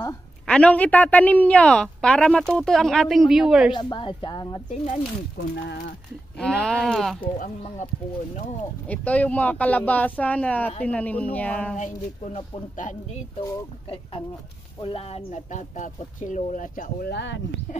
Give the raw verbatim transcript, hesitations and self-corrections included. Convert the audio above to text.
Anong itatanim nyo para matuto ang ating viewers? Kalabasa nga tinanim ko na. Inaayos ko ang mga puno. Ito yung mga kalabasa na tinanim niya. Na hindi ko napuntahan dito. Kay ang ulan, natatakot si Lola sa ulan.